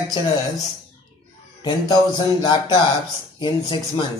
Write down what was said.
Manufacturers 10,000 laptops in 6 months.